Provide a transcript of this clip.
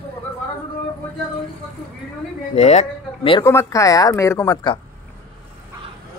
देख मेरे को मत खा यार, मेरे को मत खा।